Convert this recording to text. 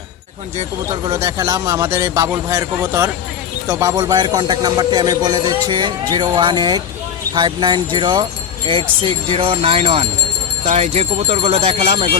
এখন যে কবুতরগুলো দেখালাম আমাদের এই বাবুল ভাইয়ের কবুতর। তো বাবুল ভাইয়ের কন্ট্যাক্ট নাম্বারটি আমি বলে দিচ্ছি, 01859086091। তাই যে কবুতরগুলো দেখালাম এগুলো।